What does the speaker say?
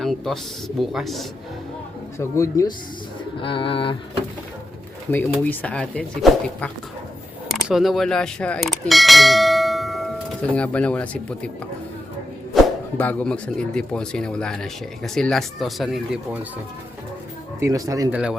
Ang toss bukas. So good news, may umuwi sa atin si Putipak. So nawala siya, I think, saan nga ba nawala si Putipak? Bago mag San Ildefonso, nawala na siya eh. Kasi last toss San Ildefonso, tinos natin dalawa.